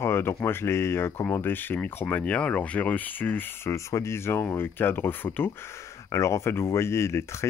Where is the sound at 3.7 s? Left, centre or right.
Left.